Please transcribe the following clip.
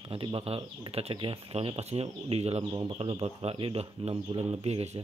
Nanti bakal kita cek ya, soalnya pastinya di dalam ruang bakar udah berkerak, ini udah 6 bulan lebih guys ya.